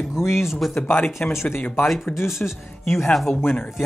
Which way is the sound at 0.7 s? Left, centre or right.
Left.